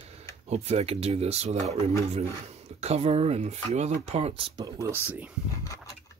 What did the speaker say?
Hopefully I can do this without removing the cover and a few other parts, but we'll see.